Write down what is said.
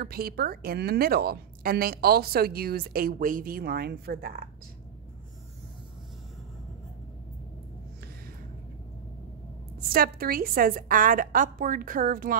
Paper in the middle, and they also use a wavy line for that. Step 3 says add upward curved line.